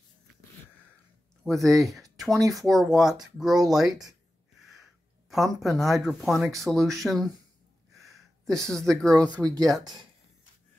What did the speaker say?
With a 24 watt grow light pump and hydroponic solution, this is the growth we get.